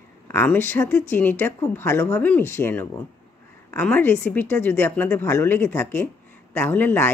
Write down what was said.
আমের সাথে চিনিটা খুব ভালোভাবে মিশিয়ে নেব। আমার রেসিপিটা যদি আপনাদের ভালো লেগে থাকে তাহলে লাইক।